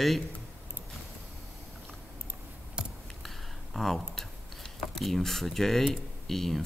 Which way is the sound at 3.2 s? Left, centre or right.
Centre.